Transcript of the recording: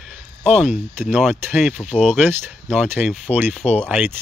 On the 19th of August 1944 AD,